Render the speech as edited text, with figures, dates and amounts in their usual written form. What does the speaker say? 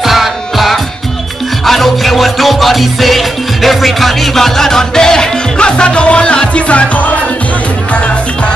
And black. I don't care what nobody say. Every carnival and on there. Plus I know all artists and all.